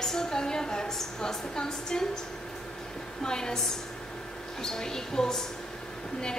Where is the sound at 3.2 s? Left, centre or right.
Centre.